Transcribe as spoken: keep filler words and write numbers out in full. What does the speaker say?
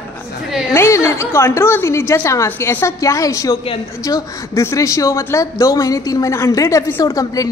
नहीं नहीं, कंट्रोवर्सी नहीं, just I am asking, ऐसा क्या है शो के अंदर जो दूसरे शो मतलब दो महीने तीन महीने hundred episode complete.